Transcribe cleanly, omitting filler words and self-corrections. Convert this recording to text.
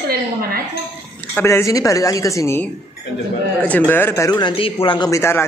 Keliling kemana aja? Habis dari sini balik lagi ke sini. Ke Jember, baru nanti pulang ke Blitar.